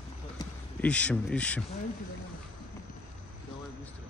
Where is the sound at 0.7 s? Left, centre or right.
Centre.